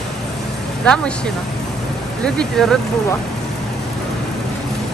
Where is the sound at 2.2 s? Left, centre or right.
Centre.